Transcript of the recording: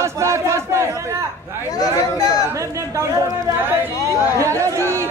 First back, first back. Ma'am, down, down. Kiara ji.